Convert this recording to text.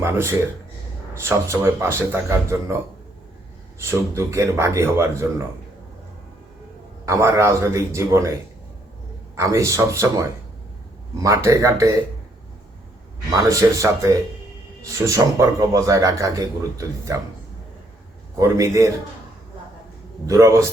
মানুষের সবসময় পাশে থাকার জন্য, সুখ দুঃখের ভাগী হওয়ার জন্য। আমার রাজনৈতিক জীবনে আমি সবসময় মাঠে ঘাটে মানুষের সাথে সুসম্পর্ক বজায় রাখাকে গুরুত্ব দিতাম। কর্মীদের দুরবস্থা।